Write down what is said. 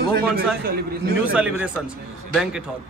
वो कौन सा है? New celebration banquet hall.